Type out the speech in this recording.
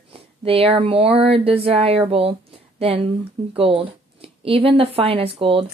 They are more desirable than gold, even the finest gold.